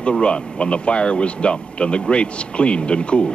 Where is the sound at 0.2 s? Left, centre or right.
Left.